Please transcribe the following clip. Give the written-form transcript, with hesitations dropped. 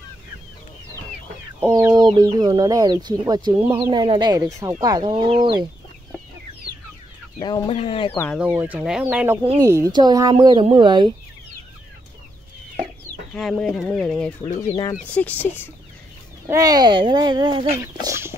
Ồ, bình thường nó đẻ được 9 quả trứng mà hôm nay nó đẻ được 6 quả thôi. Đâu mất 2 quả rồi. Chẳng lẽ hôm nay nó cũng nghỉ đi chơi 20 tháng 10. 20 tháng 10 là ngày phụ nữ Việt Nam. Xích xích. Đây, đây, đây, đây.